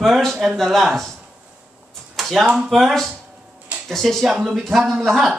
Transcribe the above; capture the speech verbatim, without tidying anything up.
First and the last. Siya ang first kasi siya ang lumikha ng lahat.